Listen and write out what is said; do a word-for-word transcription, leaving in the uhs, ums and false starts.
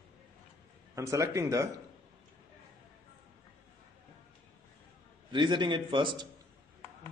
I'm selecting the resetting it first.